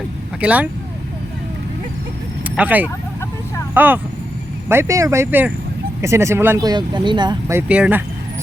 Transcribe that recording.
Okay lang? Okay. Oh, by pair, by pair. Kasi nasimulan ko yung kanina, by pair na.